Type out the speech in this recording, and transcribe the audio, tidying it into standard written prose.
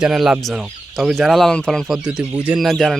জানেন লাভজনক। তবে যারা লালন পালন পদ্ধতি বুঝেন না, জানেন।